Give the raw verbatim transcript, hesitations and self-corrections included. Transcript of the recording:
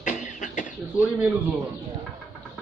એ છોડી મેલું છું હવે.